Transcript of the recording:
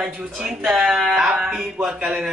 Lajur Cinta. Tapi buat kalian.